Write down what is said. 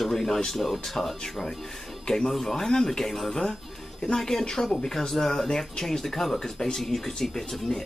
A really nice little touch, right? Game Over. I remember Game Over. Didn't I get in trouble because they have to change the cover because basically you could see bits of nip?